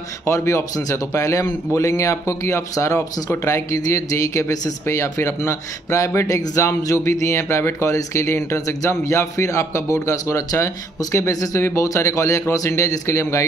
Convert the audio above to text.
और भी ऑप्शन है। तो पहले हम बोलेंगे आपको कि आप सारा ऑप्शंस को ट्राई कीजिए जेई के बेसिस पे, या फिर अपना प्राइवेट एग्जाम जो भी दिए हैं प्राइवेट कॉलेज के लिए एंट्रेंस एग्जाम, या फिर आपका बोर्ड का स्कोर अच्छा है उसके बेसिस पे भी बहुत सारे कॉलेज अक्रॉस इंडिया जिसके लिए हम गाइड।